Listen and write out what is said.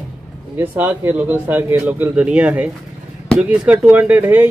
ये साग है, लोकल साग है, लोकल धनिया है, जो कि इसका 200 है।